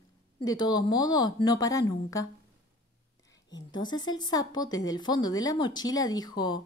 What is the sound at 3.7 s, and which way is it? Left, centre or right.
A woman's voice, centre.